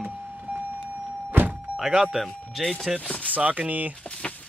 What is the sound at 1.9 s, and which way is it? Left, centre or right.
Speech, centre.